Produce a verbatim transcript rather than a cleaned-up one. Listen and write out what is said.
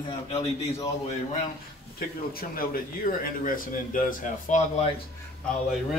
Have L E Ds all the way around. The particular trim level that you're interested in does have fog lights, alloy rims.